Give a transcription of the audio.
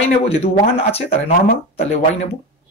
নেবো, যেহেতু ওয়ান আছে তাহলে নর্মাল, তাহলে ওয়াই নেবো।